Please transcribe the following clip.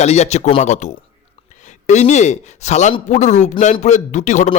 চালিয়ে যাচ্ছে ক্রমাগত। এই নিয়ে সালানপুর রূপনারায়ণপুরের দুটি ঘটনা।